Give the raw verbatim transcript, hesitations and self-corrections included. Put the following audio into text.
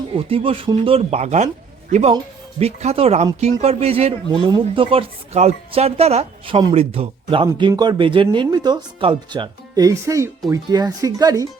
অতীব সুন্দর বাগান এবং বিখ্যাত রামকিঙ্কর বেজের মনোমুগ্ধকর স্কাল্পচার দ্বারা সমৃদ্ধ। রামকিঙ্কর বেজের নির্মিত স্কাল্পচার। এই সেই ঐতিহাসিক গাড়ি।